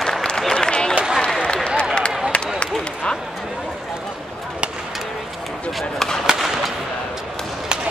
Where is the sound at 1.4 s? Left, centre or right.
Left.